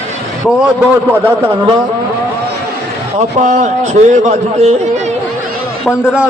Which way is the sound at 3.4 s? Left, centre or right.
Right.